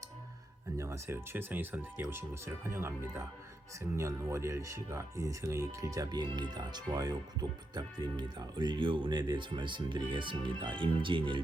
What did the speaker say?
안녕하세요. 최상의 선택에 오신 것을 환영합니다. 생년월일 시가 인생의 길잡이입니다. 좋아요, 구독 부탁드립니다. 을유운에 대해서 말씀드리겠습니다. 임진일.